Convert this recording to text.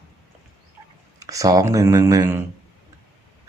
2111.